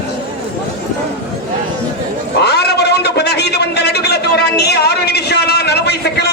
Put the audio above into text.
ఆరవ రౌండ్ 1500 అడుగుల దూరాన్ని 6 నిమిషాల 40 సెకండ్ల.